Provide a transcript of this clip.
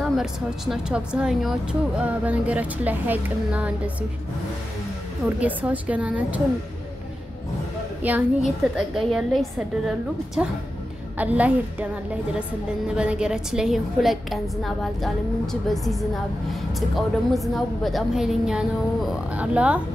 መርሳዎች ናቸው አብዛኛዎቹ። በነገራችን ላይ ሀይቅና እንደዚህ ውርጌሳዎች ገና ናቸው። ያኔ እየተጠጋ ያለ ይሰደዳሉ። ብቻ አላህ ይርዳን፣ አላህ ይድረስልን። በነገራችን ላይ ይሄን 2 ቀን ዝናብ አልጣልም እንጂ በዚህ ዝናብ ጭቃው ደግሞ ዝናቡ በጣም ኃይለኛ ነው። አላህ።